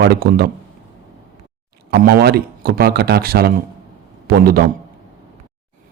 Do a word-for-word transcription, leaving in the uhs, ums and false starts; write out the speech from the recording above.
పాడుకుందాం. అమ్మవారి కృపాకటాక్షాలను పొందుదాం.